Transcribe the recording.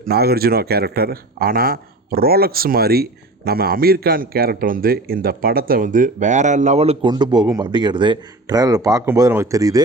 Nagarjuna character. ஆனால் Rolex மாதிரி நம்ம அமீர்கான் கேரக்டர் வந்து இந்த படத்தை வந்து வேறு லெவலுக்கு கொண்டு போகும் அப்படிங்கிறது ட்ரெய்லர் பார்க்கும்போது நமக்கு தெரியுது.